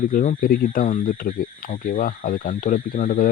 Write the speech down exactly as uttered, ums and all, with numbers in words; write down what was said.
பெருகி தான் வந்துட்டுருக்கு. ஓகேவா? அது கண் துடைப்புக்கு நடக்குதா?